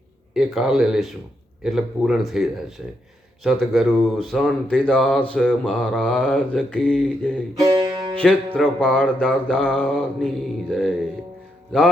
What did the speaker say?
એ કાલે લેશું એટલે પૂરણ થઈ જશે. સતગુરુ શાંતિદાસ મહારાજ કી જય. ક્ષેત્રપાળ દાદાની જય.